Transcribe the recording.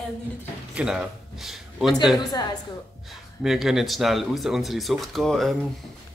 L39. Genau. Und Jetzt gehen wir raus, eins go. Wir gehen jetzt schnell raus, unsere Sucht gehen.